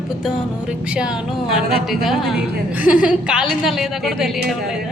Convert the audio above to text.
నడుపుతాను రిక్షాను అన్నట్టుగా కాలిందా లేదా కూడా తెలియడం లేదు.